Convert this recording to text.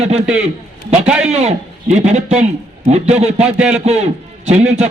బకాయిలను ఈ ప్రభుత్వం ఉద్యోగ ఉపాధ్యాయులకు చెల్లించ.